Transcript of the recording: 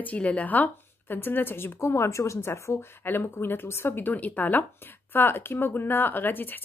مثيل لها. فنتمنى تعجبكم وغنمشيو باش نتعرفوا على مكونات الوصفة بدون اطاله. فكما قلنا غادي.